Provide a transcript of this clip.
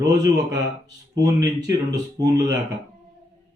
రోజు ఒక స్పూన్ నుంచి 2 స్పూన్లు దాకా.